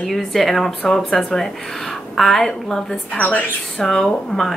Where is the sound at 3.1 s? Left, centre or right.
Left.